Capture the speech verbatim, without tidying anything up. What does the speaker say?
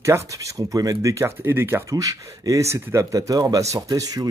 Cartes, puisqu'on pouvait mettre des cartes et des cartouches, et cet adaptateur bah, sortait sur